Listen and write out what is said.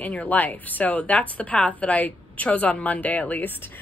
In your life. So that's the path that I chose on Monday, at least.